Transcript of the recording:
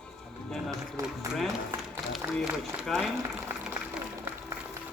Де наш друг Френк? Ми його чекаємо.